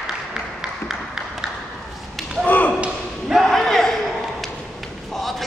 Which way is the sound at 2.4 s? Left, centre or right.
Left.